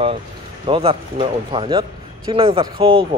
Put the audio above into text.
nó giặt ổn thỏa nhất. Chức năng giặt khô của